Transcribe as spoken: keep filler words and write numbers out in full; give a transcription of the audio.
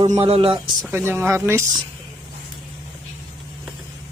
Malala sa kanyang harness.